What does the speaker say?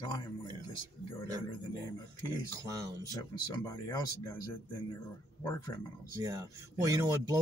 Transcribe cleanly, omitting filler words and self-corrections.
Time we just do it under the name of peace. Clowns. But when somebody else does it, then they're war criminals. Yeah. Well, you know what?